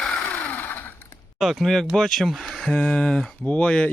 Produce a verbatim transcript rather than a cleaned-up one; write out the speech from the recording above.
Так, ну як бачимо, е, буває.